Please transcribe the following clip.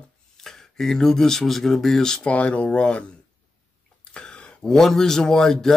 He knew this was going to be his final run. One reason why